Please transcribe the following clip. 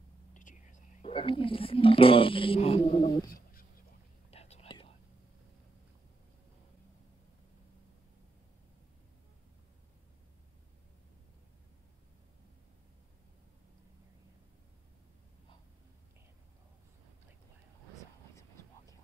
Did you hear something? That's what I thought.